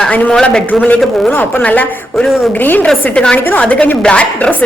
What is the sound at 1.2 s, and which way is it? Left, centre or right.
Speech, left.